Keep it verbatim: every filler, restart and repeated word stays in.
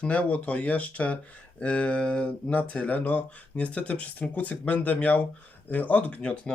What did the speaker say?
To jeszcze na tyle. No niestety przez ten kucyk będę miał odgniot na